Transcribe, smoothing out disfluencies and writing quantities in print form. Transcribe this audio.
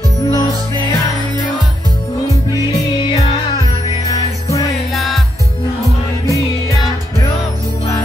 12 años cumplía de la escuela, no volvía preocupado.